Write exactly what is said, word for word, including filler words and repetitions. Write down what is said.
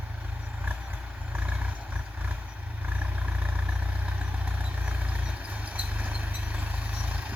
(no speech)